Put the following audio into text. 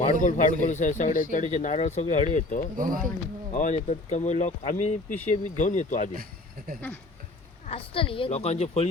माडगोल फाडगोल सगळे तडेचे नारळ सगळे हडे येतो हवा येतात. त्यामुळे लोक आम्ही पिशवी घेऊन येतो आधी. लोकांचे फळी.